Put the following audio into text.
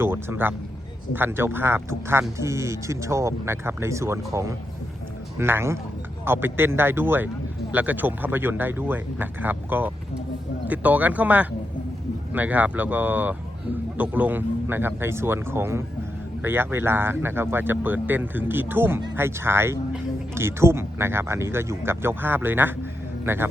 โยชน์สำหรับ ท่านเจ้าภาพทุกท่านที่ชื่นชอบนะครับ ในส่วนของ หนังเอาไปเต้นได้ด้วย แล้วก็ชมภาพยนตร์ได้ด้วยนะครับ ก็ ติดต่อกันเข้ามานะครับ แล้วก็ ตกลงนะครับในส่วนของ ระยะเวลานะครับ ว่าจะเปิดเต้นถึงกี่ทุ่มให้ฉาย กี่ทุ่มนะครับ อันนี้ก็อยู่กับเจ้าภาพเลยนะครับ